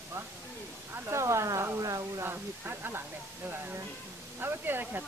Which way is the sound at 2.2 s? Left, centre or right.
Right.